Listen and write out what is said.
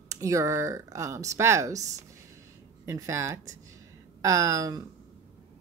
Your spouse, in fact.